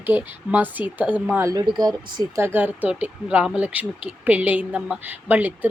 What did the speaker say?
మా అల్లుడు గారు సీత గారితోటి రామలక్ష్మికి పెళ్ళయిందమ్మా. వాళ్ళిద్దరు.